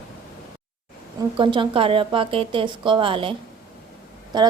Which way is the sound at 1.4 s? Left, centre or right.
Centre.